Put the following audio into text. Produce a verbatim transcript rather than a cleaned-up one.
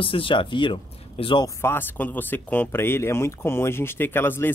Vocês já viram, mas o alface, quando você compra ele, é muito comum a gente ter aquelas lesões.